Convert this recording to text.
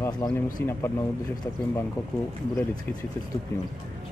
Vás hlavně musí napadnout, že v takovém Bangkoku bude vždycky 30 stupňů.